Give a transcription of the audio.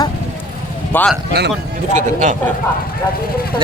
నాన్న, పుచ్చుకో.